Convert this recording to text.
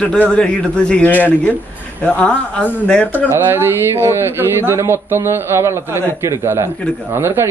ഇട്ടിട്ട് അത് കഴുകിയെടുത്ത് ചെയ്യുകയാണെങ്കിൽ അത് നേരത്തെ അതായത് ഈ ഇതിനെ മൊത്തം ആ വെള്ളത്തിൽ മുക്കിയെടുക്കുക അല്ലേ? മുക്കിയെടുക്കുക. അന്നേരം.